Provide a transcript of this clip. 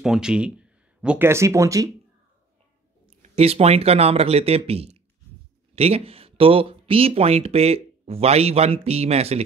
पहुंची, वो कैसी पहुंची? इस पॉइंट का नाम रख लेते हैं P, ठीक है। तो P point पे Y1P मैं ऐसे लिख।